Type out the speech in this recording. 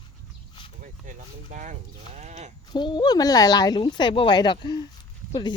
เอาไว้ใส่ลำมันบ้างเด้อ โอ้ยมันหลายๆลุงใส่บ่ไหวดอก ผู้ใด